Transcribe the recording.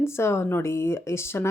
So ನೋಡಿ ಎಷ್ಟು ಚೆನ್ನಾಗಿ.